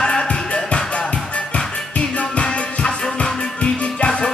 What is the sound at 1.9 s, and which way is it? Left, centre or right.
Music, left.